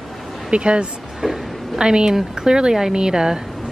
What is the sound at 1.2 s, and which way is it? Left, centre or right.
Speech, centre.